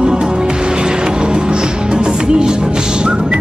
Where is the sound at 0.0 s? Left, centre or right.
Right.